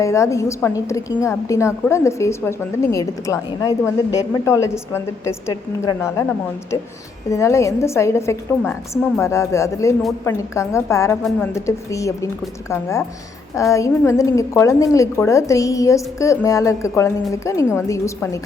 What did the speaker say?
ஏதாவது யூஸ் பண்ணிகிட்ருக்கீங்க அப்படின்னா கூட இந்த ஃபேஸ் வாஷ் வந்து நீங்கள் எடுத்துக்கலாம். ஏன்னா இது வந்து டெர்மட்டாலஜிஸ்ட் வந்து டெஸ்டட்ங்கிறனால நம்ம வந்துட்டு இதனால் எந்த சைடு எஃபெக்ட்டும் மேக்ஸிமம் வராது. அதிலே நோட் பண்ணியிருக்காங்க, பேரபன் வந்துட்டு ஃப்ரீ அப்படின்னு கொடுத்துருக்காங்க. ஈவன் வந்து நீங்கள் குழந்தைங்களுக்கு கூட 3 இயர்ஸ்க்கு மேலே இருக்க குழந்தைங்களுக்கு நீங்கள் வந்து யூஸ் பண்ணிக்கலாம்.